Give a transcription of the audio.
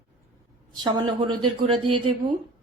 সামান্য হলুদের গুঁড়া দিয়ে দেব।